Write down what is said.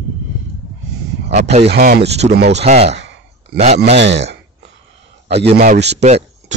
I pay homage to the Most High, not man. I give my respect to